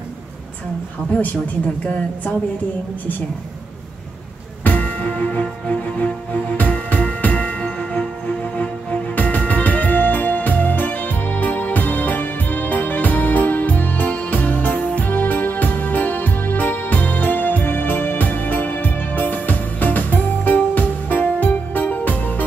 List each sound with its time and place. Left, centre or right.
4.6 s music: left